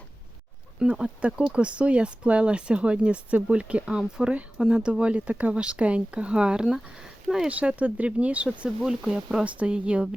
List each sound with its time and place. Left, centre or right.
0.8 s speech: centre